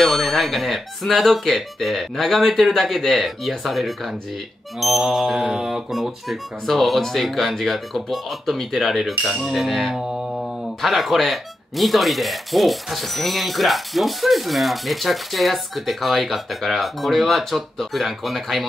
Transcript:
でもね、なんかね、砂時計って眺めてるだけで癒される感じ。あー、この落ちていく感じ。そう、落ちていく感じがあって、こうぼーっと見てられる感じでね。ただこれ、ニトリで、確か1000円いくら。安いですね。めちゃくちゃ安くて可愛かったから、これはちょっと普段こんな買い物